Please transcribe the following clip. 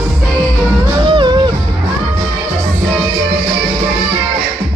(no speech)